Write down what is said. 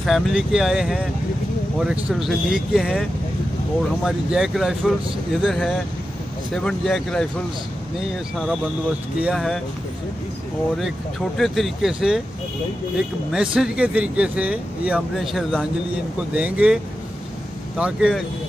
Family के आए हैं और एक तरह से लीग के हैं और हमारी जैक राइफल्स इधर है, 7 जैक राइफल्स ने ये सारा बंदोबस्त किया है और एक छोटे तरीके से, एक मैसेज के तरीके से ये हमने श्रद्धांजलि इनको देंगे ताकि।